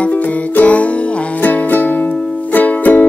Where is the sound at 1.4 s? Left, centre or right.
Left.